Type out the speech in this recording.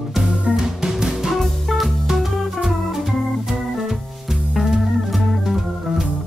(no speech)